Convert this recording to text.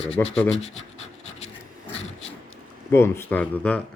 Bakalım. Bonuslarda da.